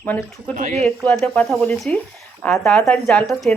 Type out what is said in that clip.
মানে ঠুকে ঠুকে একটু আধে কথা বলেছি। আর তাড়াতাড়ি জালটা টেনে।